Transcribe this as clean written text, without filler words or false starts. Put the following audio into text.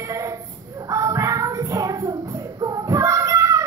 Around the tantrum, going.